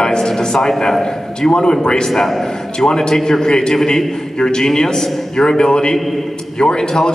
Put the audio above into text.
Guys to decide that. Do you want to embrace that? Do you want to take your creativity, your genius, your ability, your intelligence?